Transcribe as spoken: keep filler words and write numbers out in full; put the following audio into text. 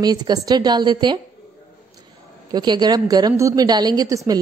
में कस्टर्ड डाल देते हैं, क्योंकि अगर हम गर्म दूध में डालेंगे तो इसमें।